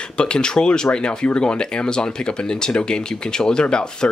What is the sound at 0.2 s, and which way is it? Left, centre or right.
Speech, left.